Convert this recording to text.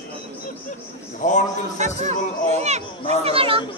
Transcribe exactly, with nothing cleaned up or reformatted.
The Hornbill Festival of Nagaland.